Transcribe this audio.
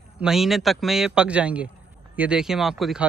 महीने तक में ये पक जाएंगे। ये देखिए मैं आपको दिखा।